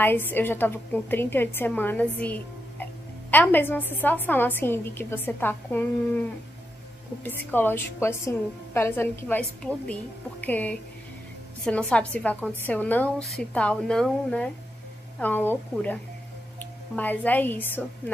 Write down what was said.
Mas eu já tava com 38 semanas e é a mesma sensação, assim, de que você tá com o psicológico, assim, parecendo que vai explodir, porque você não sabe se vai acontecer ou não, se tá ou não, né? É uma loucura. Mas é isso, né?